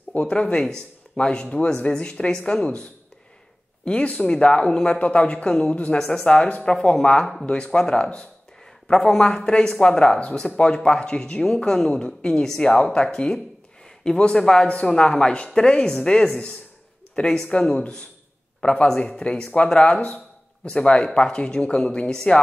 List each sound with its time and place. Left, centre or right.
0.1 s speech: left
7.4 s a man's voice: centre